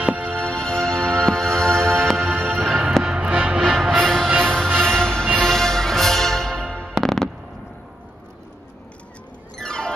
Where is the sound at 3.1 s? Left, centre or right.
Right.